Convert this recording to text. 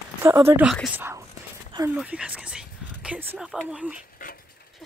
The other dog is following me. I don't know if you guys can see. Okay, it's not following me.